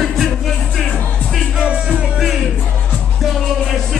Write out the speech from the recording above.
Get wasted. C-L Super P. Download that shit.